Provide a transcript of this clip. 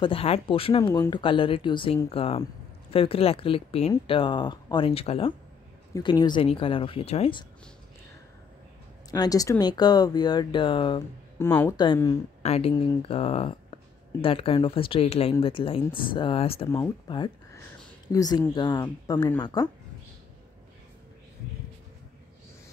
For the hat portion, I'm going to color it using Fevicryl acrylic paint, orange color. You can use any color of your choice. Just to make a weird mouth, I'm adding that kind of a straight line with lines as the mouth part using permanent marker.